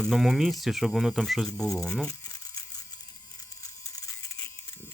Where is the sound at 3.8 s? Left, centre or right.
Left.